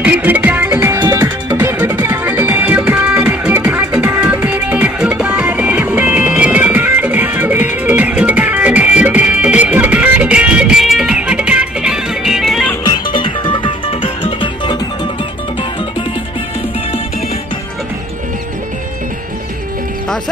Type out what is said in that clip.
हाँ।